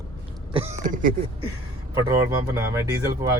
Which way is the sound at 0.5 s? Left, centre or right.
Right.